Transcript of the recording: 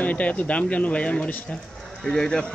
এটা এত দাম কেন ভাইয়া মরিচটা? এটা।